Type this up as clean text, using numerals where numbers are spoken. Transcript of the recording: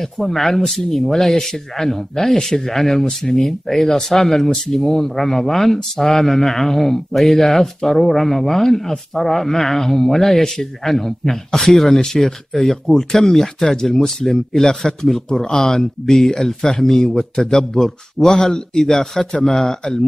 يكون مع المسلمين ولا يشذ عنهم، لا يشذ عن المسلمين. فإذا صام المسلمون رمضان صام معهم، وإذا أفطروا رمضان أفطر معهم ولا يشذ عنهم. نعم. أخيرا يا شيخ، يقول: كم يحتاج المسلم إلى ختم القرآن بالفهم والتدبر؟ وهل إذا ختم